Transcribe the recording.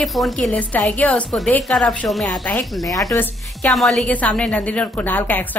Phone की list आएगी और उसको देखकर अब शो में आता है एक नया ट्विस्ट। क्या मौली के सामने नंदिनी और कुणाल का एक्स्ट्रा